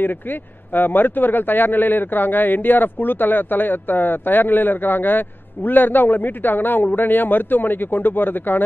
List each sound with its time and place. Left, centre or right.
0.0 s a man's voice: left